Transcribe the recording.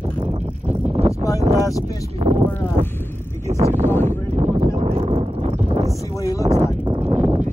It's probably the last fish before it gets too dark for any more filming. Let's see what he looks like.